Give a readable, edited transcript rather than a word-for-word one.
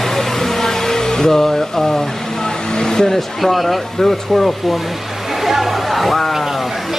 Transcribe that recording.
The finished product. Do a twirl for me. Wow.